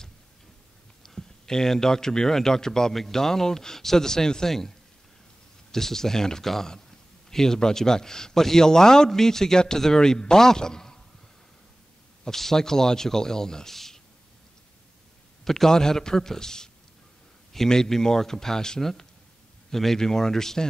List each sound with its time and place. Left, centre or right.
1.0 s a man's voice: centre
12.3 s a man's voice: centre
15.4 s a man's voice: centre